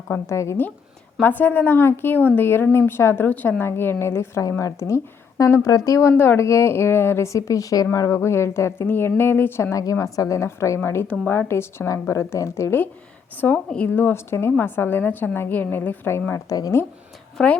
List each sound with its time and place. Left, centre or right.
0.1 s speech: left
1.2 s a woman's voice: left
3.2 s a woman's voice: left
9.8 s speech: left
11.9 s speech: left
13.3 s a woman's voice: left
16.5 s speech: left
17.3 s a woman's voice: centre